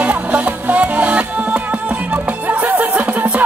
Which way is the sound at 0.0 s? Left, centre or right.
Right.